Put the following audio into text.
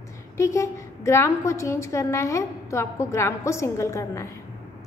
ठीक है, ग्राम को चेंज करना है तो आपको ग्राम को सिंगल करना है।